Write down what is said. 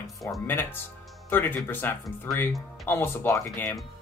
4 minutes, 32% from three, almost a block a game.